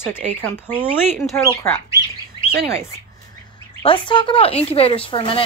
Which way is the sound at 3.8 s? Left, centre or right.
Centre.